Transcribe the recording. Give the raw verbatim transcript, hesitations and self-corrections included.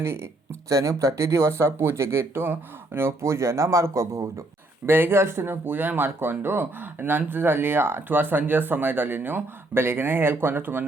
ನೀವು ಪ್ರತಿ ದಿವಸ ಪೂಜೆಗೆ ಇಟ್ಟು ನೀವು ಪೂಜೆಯನ್ನು ಮಾಡ್ಕೋಬಹುದು. ಬೆಳಗ್ಗೆ ಅಷ್ಟು ನೀವು ಪೂಜೆ ಮಾಡಿಕೊಂಡು ನಂತರದಲ್ಲಿ ಅಥವಾ ಸಂಜೆ ಸಮಯದಲ್ಲಿ ನೀವು ಬೆಳಗ್ಗೆನೇ ಹೇಳ್ಕೊಂಡ್ರೆ ತುಂಬಾ.